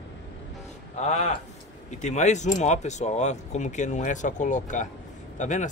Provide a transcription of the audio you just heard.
Ah, e tem mais uma, ó, pessoal, ó, como que não é só colocar. Tá vendo?